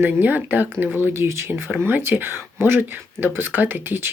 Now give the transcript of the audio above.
Знання, так, не володіючи інформацією, можуть допускати ті чи